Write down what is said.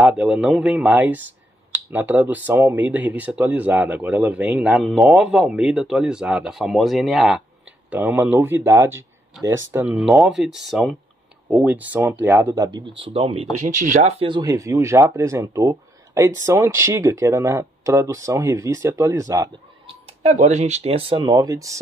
Ela não vem mais na tradução Almeida Revista Atualizada, agora ela vem na nova Almeida Atualizada, a famosa NAA. Então é uma novidade desta nova edição, ou edição ampliada da Bíblia de Estudo Almeida. A gente já fez o review, já apresentou a edição antiga, que era na tradução Revista Atualizada. E agora a gente tem essa nova edição.